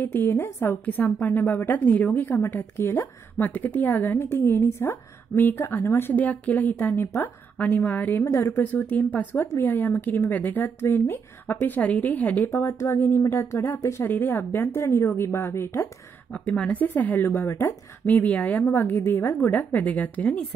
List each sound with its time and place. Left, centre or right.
0.0 s a woman's voice: left
12.5 s a woman's voice: left
16.4 s a woman's voice: centre
18.0 s a woman's voice: centre